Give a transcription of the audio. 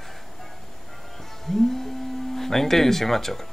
Ninetales y Machoke.